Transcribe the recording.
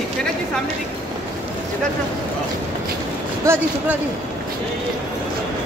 शहनाज जी सामने देखिए, इधर से। शुक्ला जी, शुक्ला जी।